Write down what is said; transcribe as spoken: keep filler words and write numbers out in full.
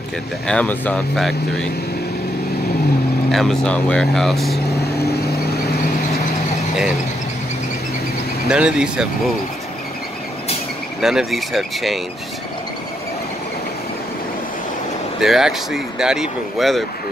At the Amazon factory, Amazon warehouse, and none of these have moved. None of these have changed. They're actually not even weatherproof.